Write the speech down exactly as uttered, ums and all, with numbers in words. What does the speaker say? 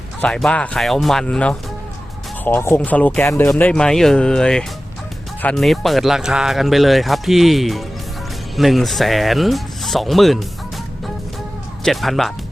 สายบ้าขายเอามันเนาะ ขอคงสโลแกนเดิมได้ไหมเอ่ย คันนี้เปิดราคากันไปเลยครับที่ หนึ่งแสนสองหมื่นเจ็ดพัน บาท